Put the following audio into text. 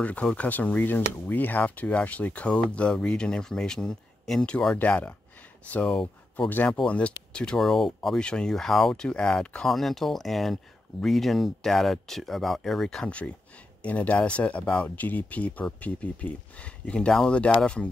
Order to code custom regions, we have to actually code the region information into our data. So, for example, in this tutorial, I'll be showing you how to add continental and region data to about every country in a data set about GDP per PPP. You can download the data from